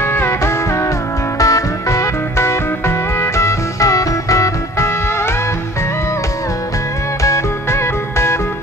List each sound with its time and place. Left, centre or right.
0.0 s music: left
1.4 s music: left
7.2 s music: left